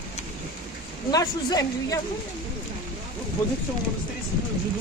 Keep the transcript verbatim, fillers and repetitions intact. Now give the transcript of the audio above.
Нашу землю я Вони в цьому монастирі сиділи вже.